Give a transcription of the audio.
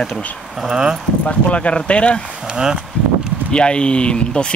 Metros. Vas por la carretera y hay 200.